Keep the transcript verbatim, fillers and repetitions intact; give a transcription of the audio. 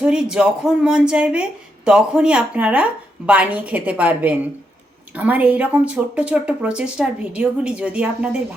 যখন মন চাইবে তখনই আপনারা বানিয়ে খেতে পারবেন। আমার এই রকম ছোট্ট ছোট্ট প্রচেষ্টার ভিডিওগুলি যদি আপনাদের।